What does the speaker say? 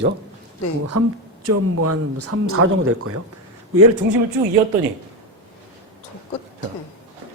네. 3.한 3, 4 정도 될 거예요. 얘를 중심을 쭉 이었더니 저 끝에.